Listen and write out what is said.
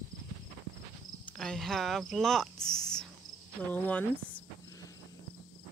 I have lots little ones.